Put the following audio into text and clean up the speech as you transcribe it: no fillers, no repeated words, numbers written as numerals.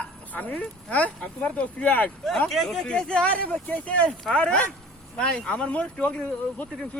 আমি হ্যাঁ? আমি তোমার দোস্তি আজ। কে কে কে আরে ভাই, কে? আরে ভাই। আমার মোর টক প্রতিদিন।